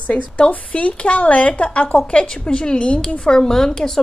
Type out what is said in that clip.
Então fique alerta a qualquer tipo de link informando que é sobre